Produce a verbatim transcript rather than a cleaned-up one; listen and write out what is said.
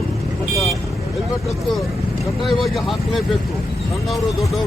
ಮತ್ತು ಹೆಲ್ಮೆಟ್ ಅಂತೂ ಕಡ್ಡಾಯವಾಗಿ ಹಾಕಲೇಬೇಕು, ಸಣ್ಣವರು ದೊಡ್ಡವರು.